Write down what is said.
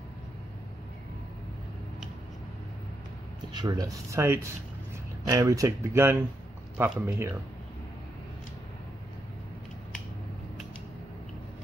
Make sure that's tight. And we take the gun, pop them in here.